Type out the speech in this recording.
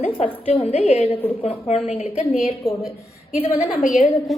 First வந்து எழுத கொடுக்கணும் குழந்தைங்களுக்கு நேர்கோடு. இது வந்து நம்ம எழுத.